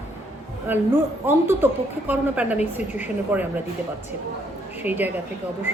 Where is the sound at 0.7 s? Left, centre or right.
Centre.